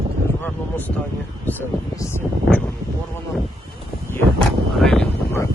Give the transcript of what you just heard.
Теж в гарному стані, все на місці, нічого не порвано. Є релінг на